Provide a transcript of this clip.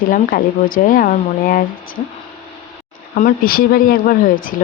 ছিলাম কালী পুজোয়, আমার মনে আছে। আমার পিসির বাড়ি একবার হয়েছিল।